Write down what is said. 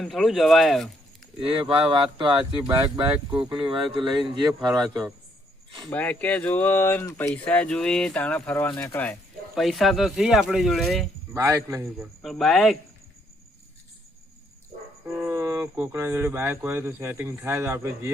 થોડું જવાય. એ ભાઈ, વાત તો સાચી. બાઈક બાઈક કોકની હોય તો લઈને જઈએ ફરવા ચોક. બાઈકે જોવો ને પૈસા જોઈએ તાણા ફરવા નીકળાય. પૈસા તો છે આપણી જોડે. બાઈક નહીં પણ. પણ બાઈક. કોકના જોડે બાઈક હોય તો સેટિંગ થાય તો આપણે જઈએ.